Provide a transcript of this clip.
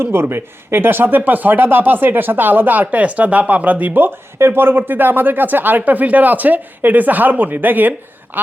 করবে। এটার সাথে 6টা ধাপ আছে, এটার সাথে আলাদা আরেকটা এক্সট্রা ধাপ আমরা দিব। এর পরবর্তীতে আমাদের কাছে আরেকটা ফিল্টার আছে, এটা হচ্ছে হারমোনি। দেখেন।